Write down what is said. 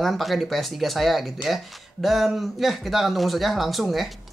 pakai di PS3 saya gitu ya. Dan ya kita akan tunggu saja langsung ya.